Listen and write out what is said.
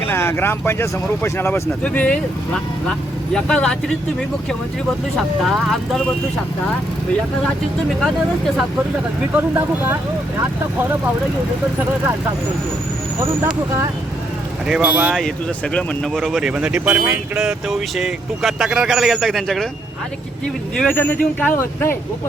ना, ग्रामपंचायत समोर उपोषणाला बसणार. तुम्ही एका रात्रीत तुम्ही मुख्यमंत्री बदलू शकता, आमदार बदलू शकता, एका रात्रीत तुम्ही का नाही रस्ते साफ करू शकत? मी करून दाखवू का? मी आत्ता खोरं पावडं घेऊन येतो आणि सगळं घाण साफ करतो. करून दाखवू का? अरे बाबा, हे तुझं सगळं म्हणणं बरोबर आहे, पण डिपार्टमेंटकडं तो विषय, तू का तक्रार करायला गेलता का त्यांच्याकडं? आणि किती निवेदन देऊन काय होत नाही.